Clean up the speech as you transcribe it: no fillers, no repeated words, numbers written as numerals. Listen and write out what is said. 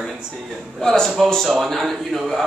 Well, I suppose so, and you know,